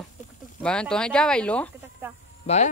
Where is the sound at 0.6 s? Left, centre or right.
Centre.